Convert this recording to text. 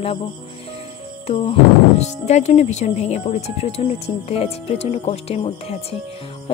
তো যার জন্য ভীষণ ভেঙে পড়েছি, প্রচণ্ড চিন্তায় আছি, প্রচণ্ড কষ্টের মধ্যে আছি।